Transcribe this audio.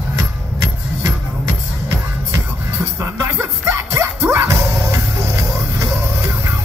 You know what you wanna do. Twist the knife and stab your throat.